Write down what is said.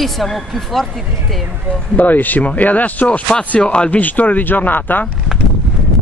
Siamo più forti del tempo. Bravissimo. E adesso spazio al vincitore di giornata.